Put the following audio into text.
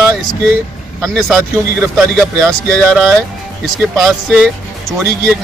इसके अन्य साथियों की गिरफ्तारी का प्रयास किया जा रहा है। इसके पास से चोरी की एक